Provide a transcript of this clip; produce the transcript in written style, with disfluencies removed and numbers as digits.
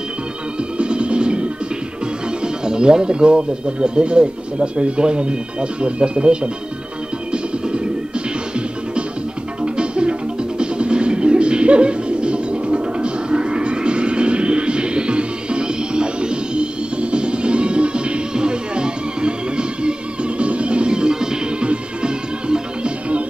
And in the end of the grove, there's going to be a big lake. So that's where you're going, and that's your destination. What is that?